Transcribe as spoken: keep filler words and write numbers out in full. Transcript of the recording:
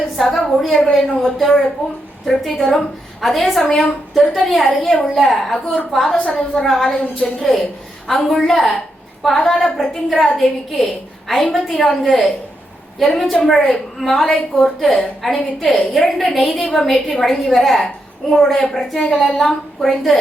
சக ஊழியர்களின் ஒத்துழைப்பும் திருப்தி தரும். அதே சமயம் திருத்தணி அருகே உள்ள அகூர் பாதசனீஸ்வரர் ஆலயம் சென்று அங்குள்ள பாதாள பிரத்யங்கிரா தேவிக்கு ஐம்பத்தி நான்கு எலுமிச்சம்பழ மாலை கோர்த்து அணிவித்து இரண்டு நெய் தீபம் ஏற்றி வணங்கி வர உங்களுடைய பிரச்சனைகள் எல்லாம் குறைந்து.